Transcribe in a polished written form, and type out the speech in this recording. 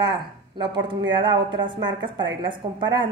La oportunidad a otras marcas para irlas comparando.